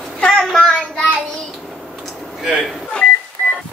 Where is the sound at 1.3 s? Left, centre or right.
Centre.